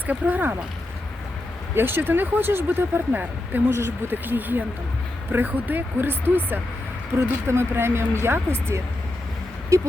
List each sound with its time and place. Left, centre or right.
0.1 s speech: right
1.7 s speech: right
9.7 s speech: right